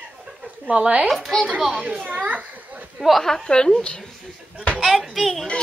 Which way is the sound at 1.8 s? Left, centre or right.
Right.